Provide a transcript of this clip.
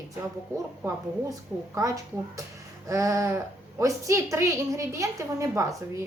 Або курку, або гуску, качку. Ось ці три інгредієнти, вони базові.